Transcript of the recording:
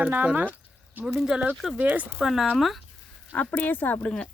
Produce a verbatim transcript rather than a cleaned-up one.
பண்ணாமல் முடிஞ்ச அளவுக்கு வேஸ்ட் பண்ணாமல் அப்படியே சாப்பிடுங்க.